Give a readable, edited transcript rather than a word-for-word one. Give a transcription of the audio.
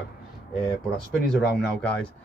But I spin his around now, guys.